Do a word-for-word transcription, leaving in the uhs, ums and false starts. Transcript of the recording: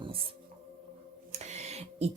I